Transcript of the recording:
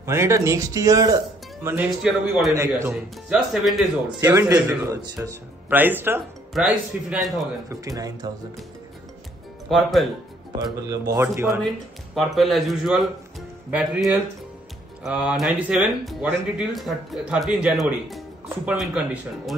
মানে এটা next year, মানে নেক্সট ইয়ার অবধি ওয়ারেন্টি আছে। Just 7 days old. 7 days. আচ্ছা, প্রাইসটা? Price 59,000. 59,000. Purple. Purple बहुत demand. Super Mint purple as usual. Battery health 97, warranty till 13 January, super mint condition.